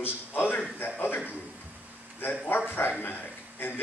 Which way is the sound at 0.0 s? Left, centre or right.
Left.